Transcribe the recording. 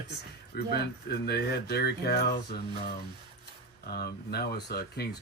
We've been, and they had dairy cows, and now it's King's.